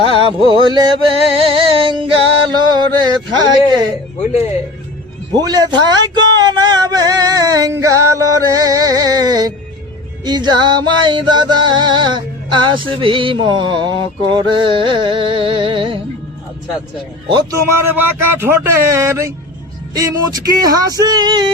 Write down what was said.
ভুলে বেঙ্গালোরে থাকে, ভুলে ভুলে থাকো না বেঙ্গালোরে, ই জামাই দাদা আসবি করে। আচ্ছা আচ্ছা। ও তোমার বাঁকা ঠোঁটের ই মুচকি হাসি।